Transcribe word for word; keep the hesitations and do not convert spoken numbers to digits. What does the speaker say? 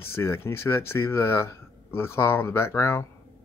See that? Can you see that? See the, the claw in the background?